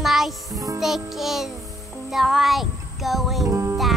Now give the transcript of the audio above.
My stick is not going down.